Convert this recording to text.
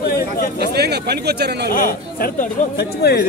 అసలు ఏం కాదు, పనికి వచ్చారన్న వాళ్ళు. చచ్చిపోయేది.